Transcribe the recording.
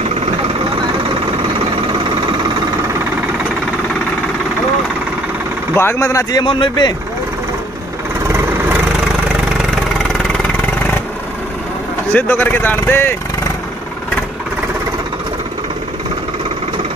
भाग मत ना चाहिए मोन भी सिद्धो करके जान दे।